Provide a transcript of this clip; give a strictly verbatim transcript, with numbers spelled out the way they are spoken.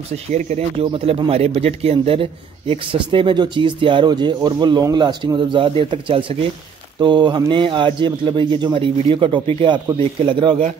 से शेयर करें जो मतलब हमारे बजट के अंदर एक सस्ते में जो चीज़ तैयार हो जाए और वो लॉन्ग लास्टिंग, मतलब ज़्यादा देर तक चल सके। तो हमने आज मतलब ये जो हमारी वीडियो का टॉपिक है, आपको देख के लग रहा होगा।